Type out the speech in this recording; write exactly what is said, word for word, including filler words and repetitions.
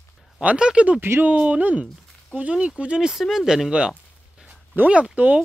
안타깝게도 비료는 꾸준히 꾸준히 쓰면 되는 거야. 농약도.